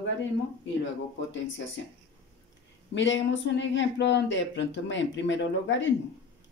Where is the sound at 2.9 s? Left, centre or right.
Left.